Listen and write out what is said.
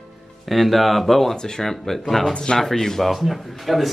And Bo wants a shrimp, but no, it's not for you, Bo. Got this.